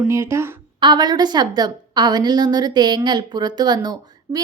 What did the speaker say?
ഉണ്ണിയേട്ടാ. അവളുടെ ശബ്ദം. അവനിൽ നിന്നൊരു തേങ്ങൽ പുറത്തു വന്നു.